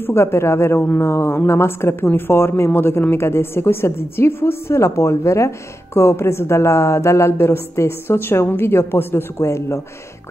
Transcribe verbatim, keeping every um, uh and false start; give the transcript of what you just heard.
Per avere un, una maschera più uniforme in modo che non mi cadesse. Questa è Ziziphus, la polvere che ho preso dalla, dall'albero stesso, c'è un video apposito su quello.